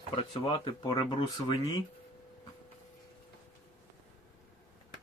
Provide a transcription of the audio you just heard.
Працювати по ребру свині.